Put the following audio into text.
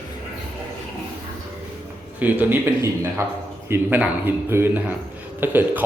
คือตัวนี้เป็นหินนะครับ หินผนังหินพื้นนะฮะถ้าเกิด